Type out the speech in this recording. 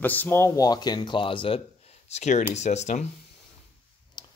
A small walk-in closet, security system.